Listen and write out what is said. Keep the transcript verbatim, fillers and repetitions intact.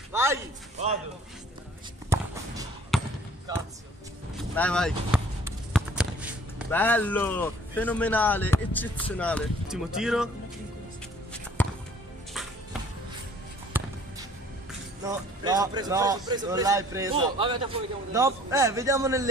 Vai! Vado. Cazzo. Dai, vai. Bello, fenomenale, eccezionale. Ultimo tiro. No, no, preso, preso, preso, no, non preso. l'hai presa. Oh, vabbè, dopo vediamo. Dopo, eh, vediamo nelle